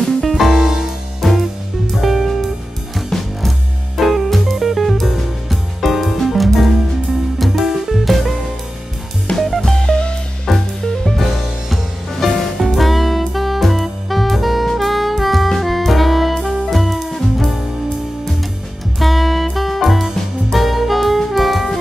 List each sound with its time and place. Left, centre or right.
0.2 s music: centre
0.6 s music: centre
2.0 s music: centre
3.4 s music: centre
9.3 s music: left
10.5 s music: centre
14.8 s saxophone: centre
15.6 s music: centre
18.9 s music: centre